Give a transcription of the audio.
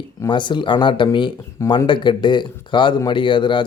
Muscle anatomy, மண்டைக்கட்டு, காது மடிகாது.